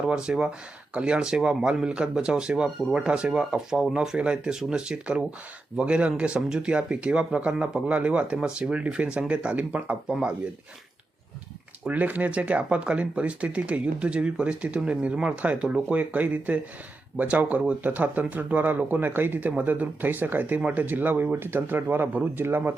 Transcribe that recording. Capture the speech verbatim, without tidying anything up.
સારવાર સેવા, કલ્યાણ સેવા, માલ મિલકત બચાવ સેવા, પુરવઠા સેવા, અફવાઓ ન ફેલાય તે સુનિશ્ચિત કરવું વગેરે અંગે સમજૂતી આપી કેવા પ્રકારના પગલાં લેવા તેમજ સિવિલ ડિફેન્સ અંગે તાલીમ પણ આપવામાં આવી હતી. ઉલ્લેખનીય છે કે આપાતકાલીન પરિસ્થિતિ કે યુદ્ધ જેવી પરિસ્થિતિનું નિર્માણ થાય તો લોકોએ કઈ રીતે બચાવ કરવો તથા તંત્ર દ્વારા લોકોને કઈ રીતે મદદરૂપ થઈ શકાય તે માટે જિલ્લા વહીવટી તંત્ર દ્વારા ભરૂચ જિલ્લામાં.